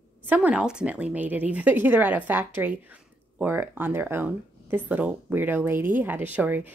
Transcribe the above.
Someone ultimately made it either at a factory or on their own. This little weirdo lady had a